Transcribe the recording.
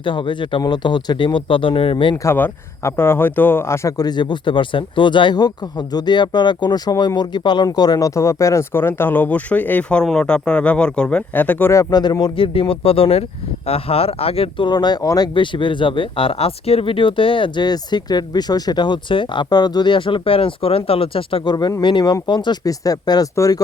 হবে, যেটা মূলত হচ্ছে ডিম উৎপাদনের মেইন খাবার। আপনারা হয়তো আশা করি যে বুঝতে পারছেন। তো যাই হোক, যদি আপনারা কোনো সময় মুরগি পালন করেন অথবা প্যারেন্টস করেন, তাহলে অবশ্যই এই ফর্মুলাটা আপনারা ব্যবহার করবেন। এতে করে আপনাদের মুরগির ডিম উৎপাদনের হার আগের তুলনায় অনেক বেশি বেড়ে যাবে। আর আজকের ভিডিওতে যে সিক্রেট বিষয় সেটা হচ্ছে, আপনারা যদি আসলে প্যারেন্টস করেন তাহলে চেষ্টা করবেন minimum 50 piece parents তৈরি।